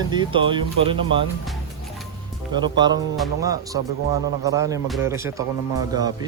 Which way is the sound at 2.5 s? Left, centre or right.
Centre.